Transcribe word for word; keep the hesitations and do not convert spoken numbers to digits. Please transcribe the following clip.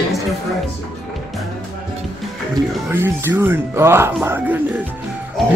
What are you, what are you doing? Oh my goodness.